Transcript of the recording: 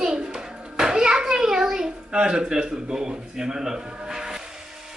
Sim. Eu já tenho ali. Ah, já tiraste tudo, boa. Assim é mais rápido.